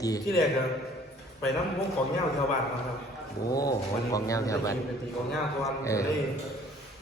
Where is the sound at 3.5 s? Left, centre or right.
Centre.